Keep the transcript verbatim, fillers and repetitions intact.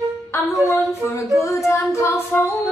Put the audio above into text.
I'm the one for a good time call phone.